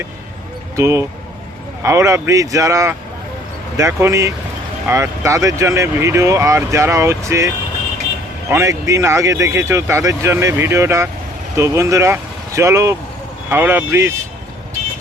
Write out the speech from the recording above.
তো হাওড়া ব্রিজ যারা দেখোনি আর তাদের জন্য ভিডিও, আর যারা হচ্ছে অনেক দিন আগে দেখেছো তাদের জন্য ভিডিওটা। তো বন্ধুরা চলো হাওড়া ব্রিজ।